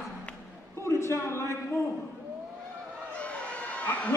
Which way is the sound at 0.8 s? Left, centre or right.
Left.